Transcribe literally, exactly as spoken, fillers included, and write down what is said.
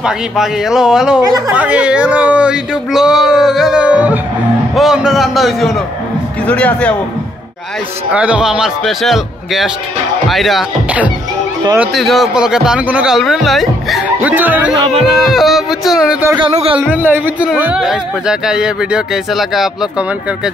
পাখি পাখি, hello hello পাখি, hello YouTube blog, hello. ও আমরা রান্না হয়েছি, কোনো খিচুড়ি আছে আবু। গাইস, এই দেখো আমার স্পেশাল গেস্ট আইরা সরস্বতী উপলক্ষে, তার কোনো গার্লফ্রেন্ড নাই, বুঝছো না? বুঝছো না? তার কোনো গার্লফ্রেন্ড নাই, বুঝছো না? गाइस, पूजा का ये वीडियो कैसे लगा आप लोग कमेंट करके।